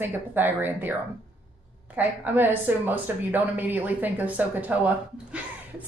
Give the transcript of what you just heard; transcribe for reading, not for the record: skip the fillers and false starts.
Think of Pythagorean theorem. Okay, I'm going to assume most of you don't immediately think of SOHCAHTOA.